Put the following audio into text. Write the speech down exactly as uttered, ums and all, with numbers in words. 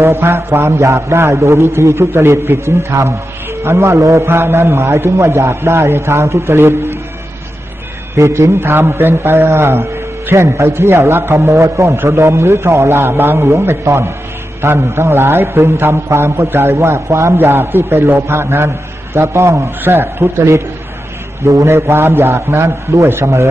ภะความอยากได้โดยวิธีทุจริตผิดศีลธรรมอันว่าโลภะนั้นหมายถึงว่าอยากได้ในทางทุจริต ผิดศีลธรรมเป็นไป เช่นไปเที่ยวลักขโมยต้นสะดมหรือช่อล่าบางหลวงเป็นต้น ท่านทั้งหลายพึงทำความเข้าใจว่าความอยากที่เป็นโลภะนั้นจะต้องแทรกทุจริต อยู่ในความอยากนั้นด้วยเสมอ